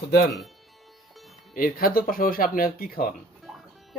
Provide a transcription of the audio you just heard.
দেন। এই খাদ্যের পাশাপাশি আপনি আর কি খাওয়ান?